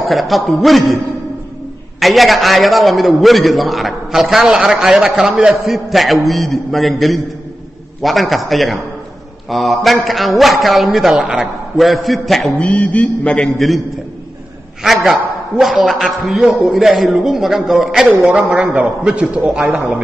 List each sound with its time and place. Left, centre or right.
0.1 s a man's voice: centre
2.0 s a man's voice: centre
12.5 s mantra: centre
14.8 s a man's voice: centre
18.3 s a man's voice: centre